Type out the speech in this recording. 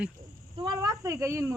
तुम्हाला वाटतंय का येईन?